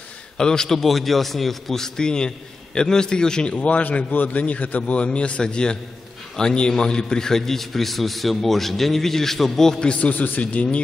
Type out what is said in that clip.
о том, что Бог делал с ними в пустыне. И одно из таких очень важных было для них, это было место, где они могли приходить в присутствие Божие, где они видели, что Бог присутствует среди них.